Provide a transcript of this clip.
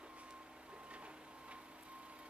(no speech)